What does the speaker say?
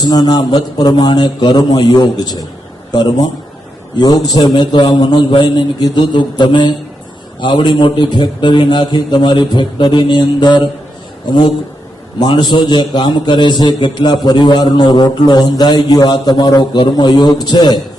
કૃષ્ણના મત પ્રમાણે કર્મ યોગ છે, કર્મ યોગ છે. મેં તો આ મનોજભાઈને કીધું હતું કે તમે આવડી મોટી ફેક્ટરી નાખી, તમારી ફેક્ટરીની અંદર અમુક માણસો જે કામ કરે છે, કેટલા પરિવારનો રોટલો હંધાઈ ગયો, આ તમારો કર્મ યોગ છે.